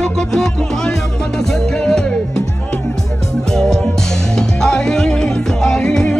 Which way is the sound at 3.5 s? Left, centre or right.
Centre.